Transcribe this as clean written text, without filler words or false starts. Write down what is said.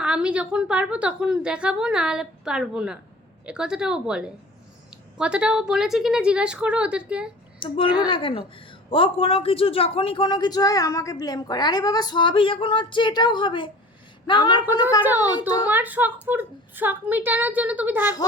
আমি যখন পারবো তখন দেখাবো, না হলে পারবো না। এ কথাটা ও বলে। কথাটা ও বলেছে কিনা জিজ্ঞাসা করো ওদেরকে। তো বলবো না কেন? ও কোনো কিছু যখনই কোনো কিছু হয় আমাকে ব্লেম করে। আরে বাবা, সবই যখন হচ্ছে এটাও হবে না, আমার কোনো আমার কথা হচ্ছে কারণ নেই তো। তোমার শখ মেটানোর জন্য তুমি ধার।